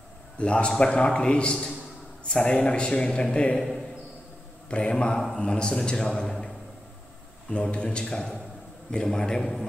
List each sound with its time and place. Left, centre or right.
0.4 s a man's voice: centre
4.6 s a man's voice: centre
7.4 s a man's voice: centre